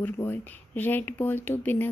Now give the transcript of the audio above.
بال۔ ریڈ بال توں بناں۔